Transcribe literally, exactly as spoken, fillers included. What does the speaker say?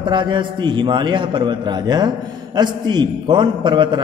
पर्वतराजः अस्ति? हिमालयः पर्वतराजः अस्ति। कौन पर्वत?